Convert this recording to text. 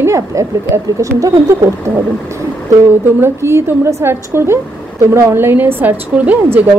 অ্যাপ্লিকেশনটা কিন্তু করতে হবে। তো তোমরা সার্চ করবে, তোমরা অনলাইনে সার্চ করবে যে।